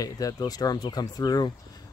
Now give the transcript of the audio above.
That those storms will come through.